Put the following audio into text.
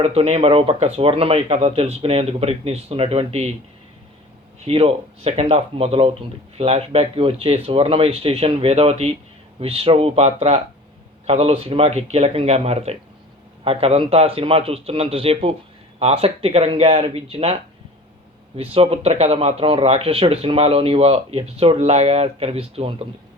పడుతూనే మరోపక్క సువర్ణమయి కథ తెలుసుకునేందుకు ప్రయత్నిస్తున్నటువంటి hero second half మొదలవుతుంది. ఫ్లాష్ బ్యాక్కి వచ్చే సువర్ణమయి స్టేషన్, వేదవతి, విశ్రవు పాత్ర కథలు సినిమాకి కీలకంగా మారతాయి. ఆ కథంతా సినిమా చూస్తున్నంతసేపు ఆసక్తికరంగా అనిపించిన విశ్వపుత్ర కథ మాత్రం రాక్షసుడు సినిమాలోని ఓ ఎపిసోడ్ లాగా కనిపిస్తూ ఉంటుంది.